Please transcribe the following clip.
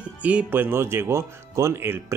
Y pues nos llegó con el